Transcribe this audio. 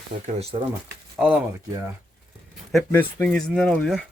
Arkadaşlar ama alamadık ya. Hep Mesut'un izinden alıyor.